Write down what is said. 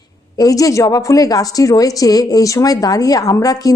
এই যে জবা ফুলের গাছটি রয়েছে, এই সময় দাঁড়িয়ে আমরা কিন্তু।